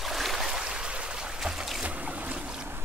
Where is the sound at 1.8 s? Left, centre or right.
Right.